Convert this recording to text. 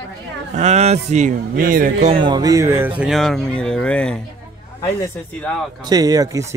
Ah, sí, mire cómo vive el señor, mire, ve. Hay necesidad acá. Sí, aquí sí.